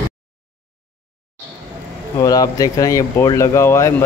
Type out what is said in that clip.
और आप देख रहे हैं ये बोर्ड लगा हुआ है।